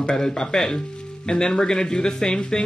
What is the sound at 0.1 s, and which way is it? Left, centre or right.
Speech, centre.